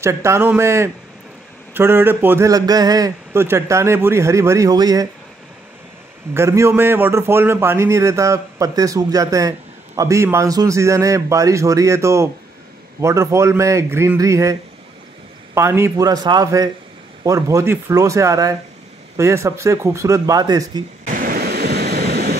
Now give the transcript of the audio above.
चट्टानों में छोटे छोटे पौधे लग गए हैं तो चट्टानें पूरी हरी भरी हो गई है। गर्मियों में वाटरफॉल में पानी नहीं रहता, पत्ते सूख जाते हैं। अभी मानसून सीज़न है, बारिश हो रही है तो वाटरफॉल में ग्रीनरी है, पानी पूरा साफ है और बहुत ही फ्लो से आ रहा है। तो ये सबसे खूबसूरत बात है इसकी।